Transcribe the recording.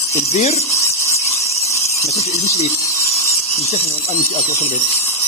البير ما تقلبيش الايد، مش إحنا نمشي أصلا.